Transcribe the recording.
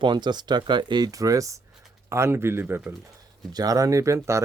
50 টাকা এই dress unbelievable. যারা নেবেন তারা।